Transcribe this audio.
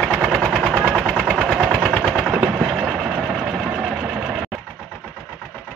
(no speech)